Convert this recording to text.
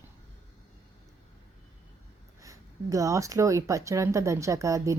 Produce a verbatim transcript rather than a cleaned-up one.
లాస్ట్లో ఈ పచ్చడి అంతా దంచాక దీన్ని.